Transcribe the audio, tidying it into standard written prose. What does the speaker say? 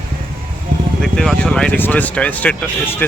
দেখতে পাচ্ছ লাইটিং করে। স্টেজ।